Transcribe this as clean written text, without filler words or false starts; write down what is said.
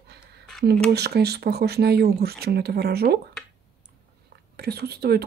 Он больше, конечно, похож на йогурт, чем на творожок. Присутствует.